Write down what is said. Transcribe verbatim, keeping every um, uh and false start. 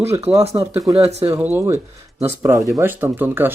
Дуже класна артикуляція голови. Насправді, бачите, там тонка.